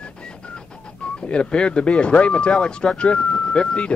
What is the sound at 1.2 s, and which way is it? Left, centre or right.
Speech, centre.